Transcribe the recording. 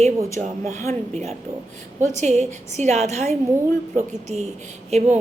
চ মহান বিরাট। বলছে শ্রী রাধাই মূল প্রকৃতি এবং।